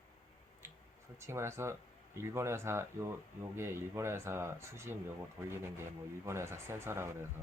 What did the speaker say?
솔직히 말해서 일본 회사 요게 일본 회사 수심 요거 돌리는 게 뭐 일본 회사 센서라 그래서.